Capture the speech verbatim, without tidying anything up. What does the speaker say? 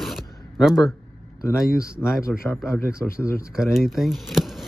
Remember, do not use knives or sharp objects or scissors to cut anything.